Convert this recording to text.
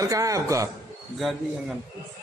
कहाँ है आपका? गादी आंगन।